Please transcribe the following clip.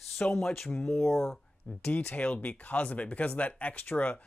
so much more detailed because of it, because of that extra